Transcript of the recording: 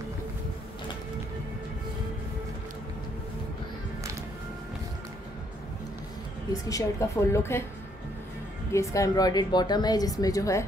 इसकी शर्ट का full look है। ये इसका एम्ब्रॉयडर्ड बॉटम है जिसमें जो है।